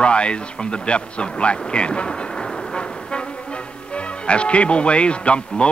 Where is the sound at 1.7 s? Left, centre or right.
Left.